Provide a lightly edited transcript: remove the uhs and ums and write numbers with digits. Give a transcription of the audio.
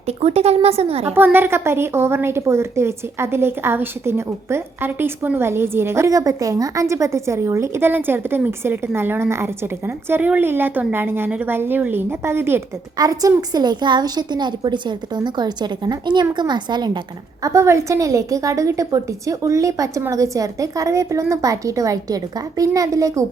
കൂട്ട് കൽമാസ് എന്ന് പറയും. അപ്പോൾ 1.5 കപ്പ് അരി ഓവർനൈറ്റ് പുതിർത്തി വെച്ച് അതിലേക്ക് ആവശ്യത്തിന് ഉപ്പ്, 1/2 ടീസ്പൂൺ വലിയ ജീരകം, 1 കപ്പ് തേങ്ങ, 5-10 ചെറിയുള്ളി ഇതെല്ലാം ചേർത്തിട്ട് മിക്സിയിലിട്ട് നല്ലോണം ഒന്ന് അരച്ചെടുക്കണം. ചെറിയുള്ളി ഇല്ലാത്തതുകൊണ്ടാണ് ഞാനൊരു വലിയ ഉള്ളീന്റെ പകുതി എടുത്തത്. അരച്ച മിക്സിയിലേക്ക് ആവശ്യത്തിന് അരിപ്പൊടി ചേർത്തിട്ട് ഒന്ന് കുഴച്ചെടുക്കണം. ഇനി നമുക്ക് മസാല ഉണ്ടാക്കണം. അപ്പോൾ വെളിച്ചെണ്ണയിലേക്ക് കടുകിട്ട് പൊട്ടിച്ച് ഉള്ളി പച്ചമുളക് ചേർത്ത് കറിവേപ്പില ഒന്ന് പാറ്റിയിട്ട് വഴറ്റിയെടുക്കുക. പിന്നെ അതിലേക്ക്